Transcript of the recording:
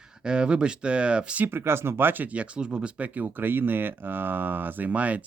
Вибачте, всі прекрасно бачать, як Служба безпеки України займається.